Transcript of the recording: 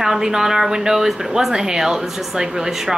Pounding on our windows, but it wasn't hail, it was just like really strong.